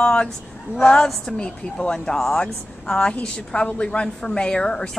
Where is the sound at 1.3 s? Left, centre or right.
Centre.